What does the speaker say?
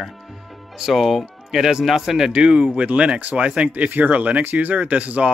So it has nothing to do with Linux. So I think if you're a Linux user, this is